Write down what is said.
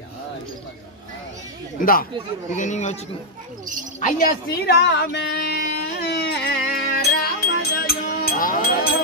இந்தா இதை நீங்க வச்சுக்கோங்க. ஐயா ஸ்ரீராமே ராமஜயம்.